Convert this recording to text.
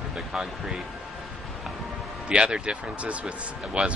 The concrete. The other differences was